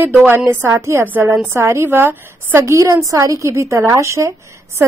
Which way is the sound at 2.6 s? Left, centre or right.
Right.